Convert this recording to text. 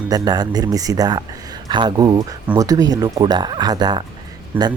ಒಂದನ್ನು ನಿರ್ಮಿಸಿದ ಹಾಗೂ ಮದುವೆಯನ್ನು ಕೂಡ ಆದ.